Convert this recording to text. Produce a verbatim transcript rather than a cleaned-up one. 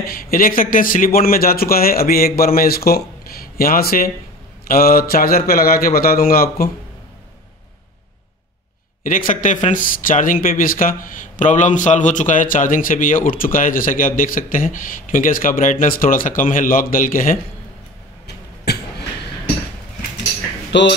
ये देख सकते हैं स्लीप मोड में जा चुका है। अभी एक बार मैं इसको यहाँ से चार्जर पे लगा के बता दूंगा आपको। ये देख सकते हैं फ्रेंड्स, चार्जिंग पे भी इसका प्रॉब्लम सॉल्व हो चुका है, चार्जिंग से भी ये उठ चुका है जैसा कि आप देख सकते हैं, क्योंकि इसका ब्राइटनेस थोड़ा सा कम है, लॉक डल के है। तो।